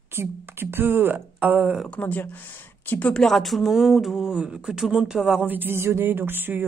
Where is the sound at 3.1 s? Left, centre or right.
Centre.